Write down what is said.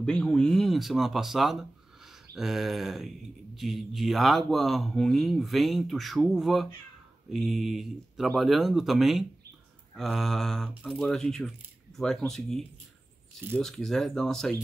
Bem ruim semana passada, de água ruim, vento, chuva e trabalhando também. Agora a gente vai conseguir, se Deus quiser, dar uma saída.